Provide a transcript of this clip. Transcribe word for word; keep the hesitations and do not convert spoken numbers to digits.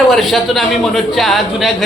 वर्षातून आम्ही मनोजच्या जुन्या घरी.